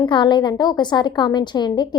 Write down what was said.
కాలేదంటే ఒకసారి కామెంట్ చేయండి.